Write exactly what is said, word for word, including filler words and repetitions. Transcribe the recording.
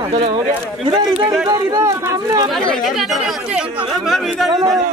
चलो हो गया। इधर इधर इधर इधर सामने।